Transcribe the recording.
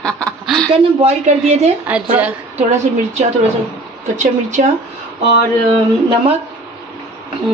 Chicken हम boil कर दिए थे। अच्छा। थोड़ा सा मिर्चा, थोड़ा सा कच्चा मिर्चा और नमक।